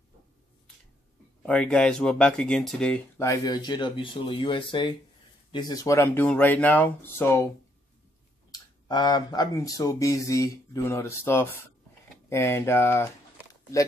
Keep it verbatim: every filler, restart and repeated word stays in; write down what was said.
All right, guys, we're back again today, live here at J W Solo U S A. This is what I'm doing right now. So um, I've been so busy doing other stuff, and uh, let